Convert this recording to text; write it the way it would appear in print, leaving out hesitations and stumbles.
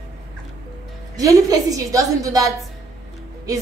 The only place she doesn't do that is.